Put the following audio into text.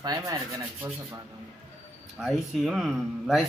பயமா இருக்கு எனக்கு பர்ஸை பார்க்கணும். ஐசியும்.